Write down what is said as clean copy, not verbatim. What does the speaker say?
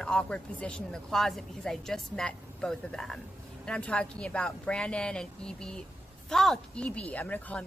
Awkward position in the closet because I just met both of them. And I'm talking about Brandon and EB. Fuck, EB. I'm gonna call him.